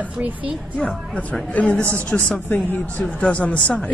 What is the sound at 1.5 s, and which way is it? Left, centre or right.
A woman's voice, centre.